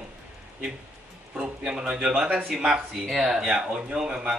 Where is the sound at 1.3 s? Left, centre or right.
Centre.